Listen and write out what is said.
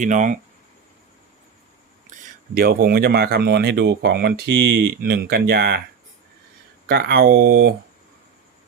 พี่น้อง เดี๋ยวผมก็จะมาคำนวณให้ดูของวันที่1กันยา ก็เอา